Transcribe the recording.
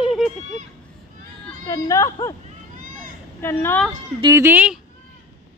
कन्नो कन्नो दीदी।